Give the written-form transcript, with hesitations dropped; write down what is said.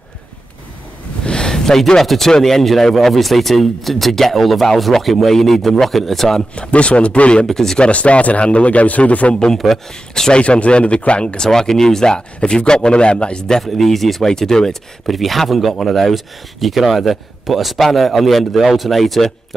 Now you do have to turn the engine over, obviously, to get all the valves rocking where you need them rocking at the time. This one's brilliant because it's got a starting handle that goes through the front bumper straight onto the end of the crank, so I can use that. If you've got one of them, that is definitely the easiest way to do it. But if you haven't got one of those, you can either put a spanner on the end of the alternator.